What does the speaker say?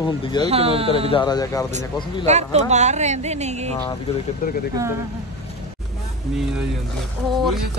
ہوندی آ وی کیویں وچارے گزارا جیہا کردے نیں، کچھ وی لا گھر توں باہر رہندے نیگے۔ ہاں، وی کدے کدھر کدے کدھر۔ نیند آئی جاندی آ۔ ہور۔